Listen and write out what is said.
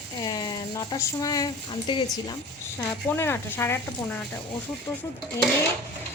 9টার সময় আনতে গেছিলাম, 8:45, 8:30, 8:45। ওষুধ টষুধ এনে।